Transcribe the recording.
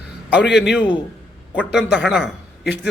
ಅವರಿಗೆ ನೀವು ಕೊಟ್ಟಂಥ ಹಣ ಎಷ್ಟು?